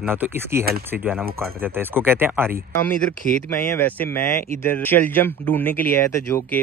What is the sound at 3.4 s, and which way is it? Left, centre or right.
Speech, centre.